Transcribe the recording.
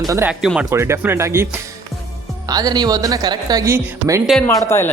ಅಂತಂದರೆ ಆ್ಯಕ್ಟಿವ್ ಮಾಡ್ಕೊಳ್ಳಿ ಡೆಫಿನೆಟ್ ಆಗಿ. ಆದರೆ ನೀವು ಅದನ್ನು ಕರೆಕ್ಟಾಗಿ ಮೇಂಟೈನ್ ಮಾಡ್ತಾ ಇಲ್ಲ.